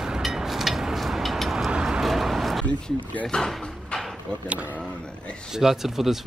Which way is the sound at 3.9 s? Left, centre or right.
Left.